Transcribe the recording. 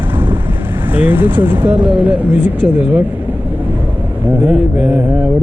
Evde çocuklarla öyle müzik çalıyoruz bak. Değil be. He,